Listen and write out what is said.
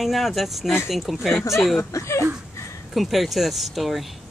Now, that's nothing compared to that story.